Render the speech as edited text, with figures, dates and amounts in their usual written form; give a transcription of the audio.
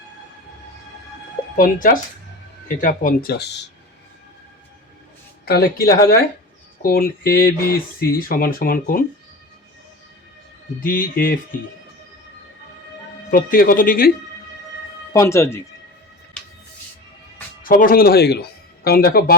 50, এটা 50। তাহলে কি লেখা যায়? কোণ ABC সমান সমান কোণ DFE। প্রত্যেকে কত ডিগ্রি? 50 ডিগ্রি। সবার সঙ্গে হয়ে গেল, কারণ দেখো।